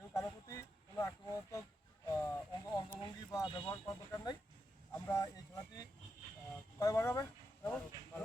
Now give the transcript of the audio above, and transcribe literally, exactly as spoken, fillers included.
কেউ কারো প্রতি কোনো আক্রমণাত্মক আহ, অঙ্গ অঙ্গভঙ্গি বা ব্যবহার করার দরকার নেই। আমরা এই খেলাটি আহ, কয়বার হবে?